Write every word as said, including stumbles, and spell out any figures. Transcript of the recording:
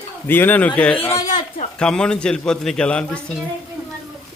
దీవెన, నువ్వు ఖమ్మం నుంచి వెళ్ళిపోతే నీకు ఎలా అనిపిస్తుంది?